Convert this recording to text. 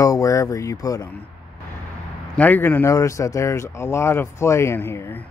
Go wherever you put them. Now you're going to notice that there's a lot of play in here.